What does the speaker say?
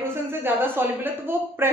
से ज्यादा सॉल्युबल है तो वो।